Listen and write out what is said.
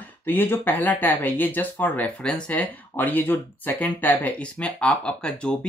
तो ये जो पहला टैब है ये just for reference है, और ये जो सेकंड टैब है इसमें आप आपका जो भी